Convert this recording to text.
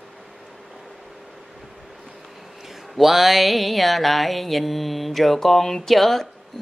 Quay lại nhìn rồi con chết.